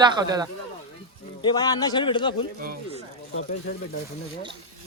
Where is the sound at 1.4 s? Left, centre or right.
Centre.